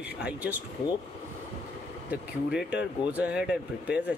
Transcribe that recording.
I just hope the curator goes ahead and prepares a